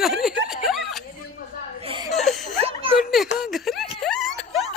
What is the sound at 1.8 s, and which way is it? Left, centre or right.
Chuckle, right.